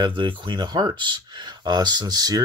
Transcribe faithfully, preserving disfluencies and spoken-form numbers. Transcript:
Have the Queen of Hearts. Uh, sincere.